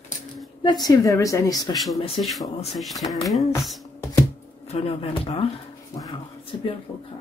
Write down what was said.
Let's see if there is any special message for all Sagittarians for November. Wow, it's a beautiful card.